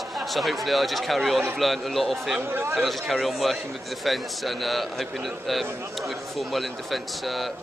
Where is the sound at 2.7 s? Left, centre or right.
Centre.